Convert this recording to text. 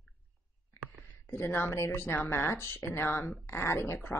The denominators now match, and now I'm adding across.